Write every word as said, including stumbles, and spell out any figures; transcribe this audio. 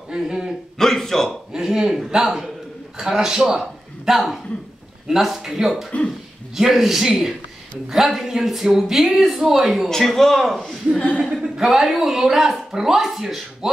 Угу. Ну и все. Угу. Дам. Хорошо, дам. Наскреб. Держи. Гады немцы убили Зою. Чего? Говорю, ну раз просишь, вот.